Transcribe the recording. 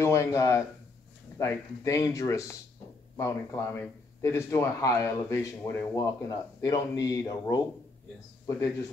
Doing like dangerous mountain climbing. They're just doing high elevation where they're walking up. They don't need a rope, Yes. but they're just